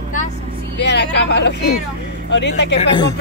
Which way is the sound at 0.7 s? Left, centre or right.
Left.